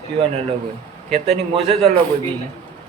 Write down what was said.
પીવાની અલગ હોય, ખેતરની મોજ જ અલગ હોય બીજી.